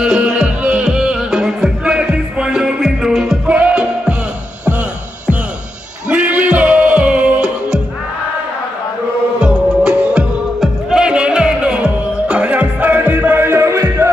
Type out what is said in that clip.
But the ladies for your window. We go. No, no, no, no. I am standing by your window.